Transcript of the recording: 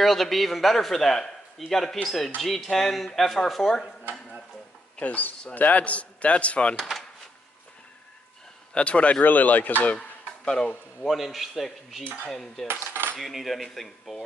To be even better for that. You got a piece of G10 FR4? Because that's fun. That's what I'd really like, is about a 1-inch thick G10 disc. Do you need anything